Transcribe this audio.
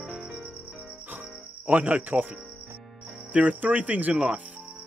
I know coffee. There are three things in life.